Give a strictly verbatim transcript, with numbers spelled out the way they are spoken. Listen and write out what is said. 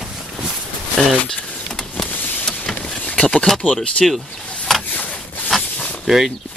And a couple cup holders too. Very